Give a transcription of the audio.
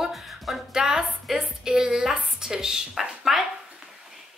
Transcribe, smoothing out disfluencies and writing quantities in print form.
Und das ist elastisch. Wartet mal.